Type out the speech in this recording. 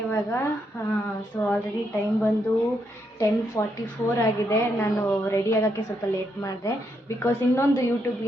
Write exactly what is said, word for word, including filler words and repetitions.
ಇವಾಗ so already time ಬಂದು ten forty four ಆಗಿದೆ. ನಾನು ರೆಡಿ ಆಗೋಕ್ಕೆ ಸ್ವಲ್ಪ ಲೇಟ್ ಮಾಡಿದೆ, because ಇನ್ನೊಂದು ಯೂಟ್ಯೂಬ್.